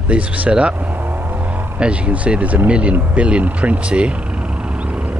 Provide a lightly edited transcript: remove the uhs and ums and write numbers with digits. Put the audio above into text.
These were set up. As you can see, there's a million billion prints here.